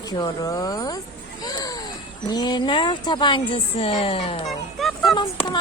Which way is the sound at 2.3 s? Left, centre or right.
Centre.